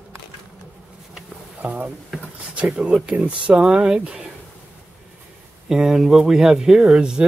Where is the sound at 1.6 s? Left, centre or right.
Right.